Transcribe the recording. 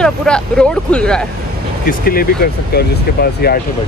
पूरा रोड खुल रहा है। किसके लिए भी कर सकते हो, और जिसके पास याट है।